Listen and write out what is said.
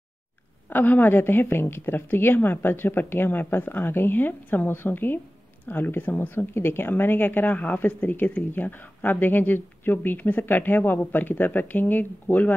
अब हम आ जाते हैं फिलिंग की तरफ। तो ये हमारे पास जो पट्टियाँ हमारे पास आ गई हैं समोसों की, आलू के समोसों की। देखें अब मैंने क्या करा, हाफ इस तरीके से लिया और आप देखें जो बीच में से कट है वो आप ऊपर की तरफ रखेंगे, गोल।